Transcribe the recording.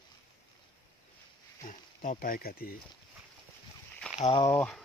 ต่อไปก็สิเอา